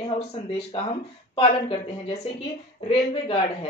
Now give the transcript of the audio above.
हैं और संदेश का हम पालन करते हैं। जैसे कि रेलवे गार्ड है।